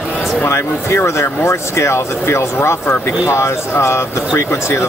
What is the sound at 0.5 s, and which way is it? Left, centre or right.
A man's voice, left.